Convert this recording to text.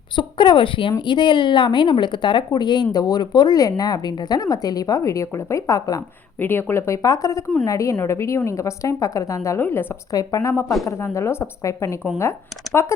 சுக்கிரவசியம், இதையெல்லாமே நம்மளுக்கு தரக்கூடிய இந்த ஒரு பொருள் என்ன அப்படின்றத நம்ம தெளிவாக வீடியோக்குள்ளே போய் பார்க்கலாம். வீடியோக்குள்ளே போய் பார்க்குறதுக்கு முன்னாடி என்னோடய வீடியோ நீங்கள் ஃபஸ்ட் டைம் பார்க்குறதா இருந்தாலும் இல்லை சப்ஸ்கிரைப் பண்ணாமல் பார்க்குறதா இருந்தாலும் சப்ஸ்கிரைப் பண்ணிக்கோங்க. பக்கத்தில்